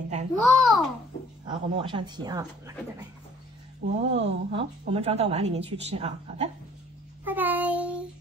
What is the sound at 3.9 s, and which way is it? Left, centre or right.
Speech, centre.